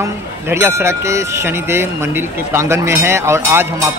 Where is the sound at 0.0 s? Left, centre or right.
Centre.